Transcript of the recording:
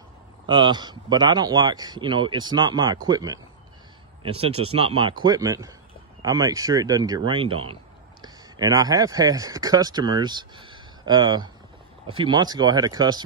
But I don't like, you know, it's not my equipment. And since it's not my equipment, I make sure it doesn't get rained on. And I have had customers, a few months ago, I had a customer.